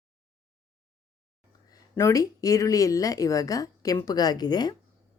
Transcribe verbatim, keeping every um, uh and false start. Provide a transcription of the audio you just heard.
ನೋಡಿ, ಈರುಳ್ಳಿ ಎಲ್ಲ ಇವಾಗ ಕೆಂಪಗಾಗಿದೆ.